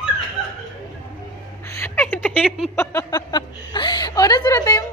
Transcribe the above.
Tembak. Udah sudah tembak.